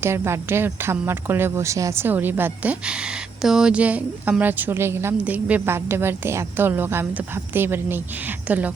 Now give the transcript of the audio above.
এটার বার্থডে, ঠাম্মার কোলে বসে আছে, ওরই বার্থডে। তো যে আমরা চলে গেলাম, দেখবে বার্থডে বাড়িতে এত লোক, আমি তো ভাবতেই পারিনি এত লোক।